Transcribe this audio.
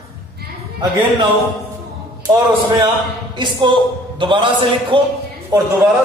Again now, और उसमें आप इसको दोबारा से लिखो और दोबारा।